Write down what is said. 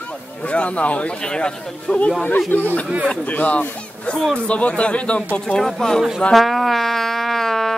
Można na. Ja cię nie. No. W sobotę wyjdą po południu.